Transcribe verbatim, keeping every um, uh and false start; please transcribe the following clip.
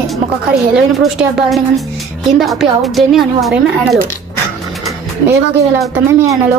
මොකක් හරි හෙලවෙන පෘෂ්ඨයක් බලන එකනේ. හින්දා අපි අවුට් දෙන්නේ අනිවාර්යයෙන්ම ඇනලොග්. මේ වගේ වෙලාවට තමයි මේ ඇනලොග්.